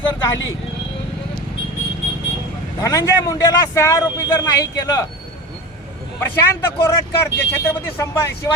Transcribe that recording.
जर झाली, धनंजय मुंडेला सहआरोपी जर नाही केलं, प्रशांत कोरटकर जे छत्रपती शिवाजी.